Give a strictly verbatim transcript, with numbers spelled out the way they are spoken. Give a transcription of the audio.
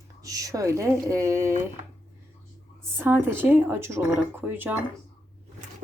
Şöyle e, sadece acur olarak koyacağım.